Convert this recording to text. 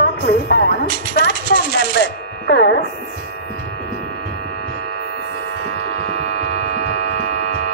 On platform number 4.